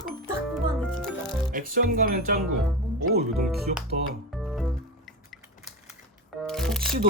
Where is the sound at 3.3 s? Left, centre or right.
Centre.